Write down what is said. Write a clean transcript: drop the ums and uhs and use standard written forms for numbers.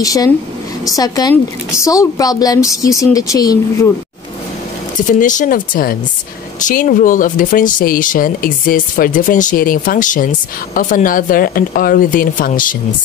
Second, solve problems using the chain rule. Definition of terms. Chain rule of differentiation exists for differentiating functions of another and or within functions.